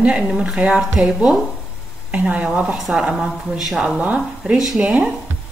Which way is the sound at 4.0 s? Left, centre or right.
Right.